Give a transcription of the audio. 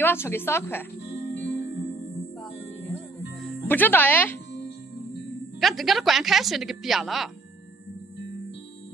娃出给少块，不知道哎，给他灌开水那个瘪了。